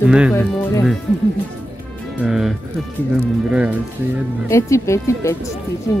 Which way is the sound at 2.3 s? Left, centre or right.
Centre.